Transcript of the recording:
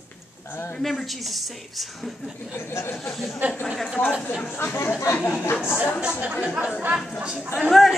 Remember, Jesus saves. Like I forgot. I'm learning.